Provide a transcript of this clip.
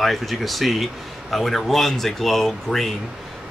Lights, but you can see when it runs, they glow green.